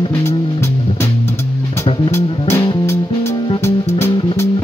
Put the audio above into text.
(no speech)